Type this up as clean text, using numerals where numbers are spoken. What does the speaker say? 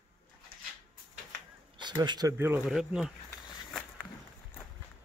Sve što je bilo vredno.